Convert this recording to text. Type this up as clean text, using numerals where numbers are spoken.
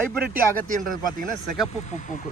ஹைபிரிட்டி அகத்தின்றது பார்த்தீங்கன்னா சிகப்பு பூ பூக்கும்.